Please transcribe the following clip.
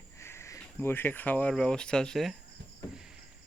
বসে খাওয়ার ব্যবস্থা আছে।